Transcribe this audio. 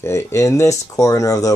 Okay, in this corner of the